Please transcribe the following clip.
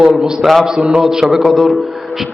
মুস্তাহাব, সুন্নত, শবে কদর।